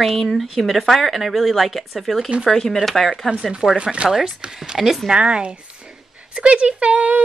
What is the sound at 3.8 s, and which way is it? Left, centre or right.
Speech, right.